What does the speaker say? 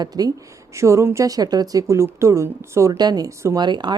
रात्री शोरूमच्या शटरचे कुलूप तोडून चोरट्याने सुमारे 8.